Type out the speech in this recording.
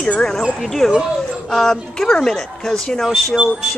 Her, and I hope you do, give her a minute, because, you know, she'll